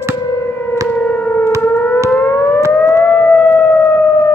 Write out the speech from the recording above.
(no speech)